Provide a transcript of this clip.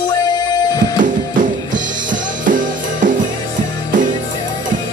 (no speech)